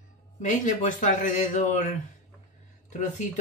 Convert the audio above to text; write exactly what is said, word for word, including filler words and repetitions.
¿Veis? Le he puesto alrededor trocitos.